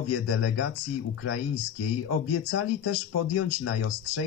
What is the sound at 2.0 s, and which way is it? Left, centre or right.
Speech, left.